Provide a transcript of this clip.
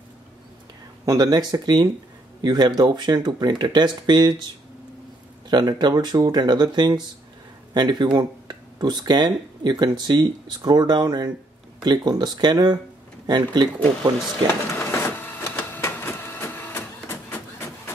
On the next screen, you have the option to print a test page, run a troubleshoot and other things. And if you want to scan, you can see, scroll down and click on the scanner and click open scanner.